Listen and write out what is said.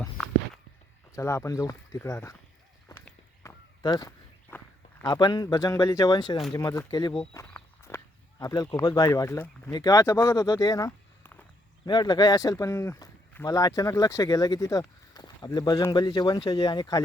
चला, आपण जाऊ तिकडं आता. तर आपण बजरंगबलीच्या वंशजांची मदत केली भाऊ, आपल्याला खूपच भारी वाटलं. मी केव्हाचं बघत होतो ते ना, मी वाटलं काही असेल, पण मला अचानक लक्ष गेलं की तिथं आपले बजरंगबलीचे वंशज आहे आणि खाली.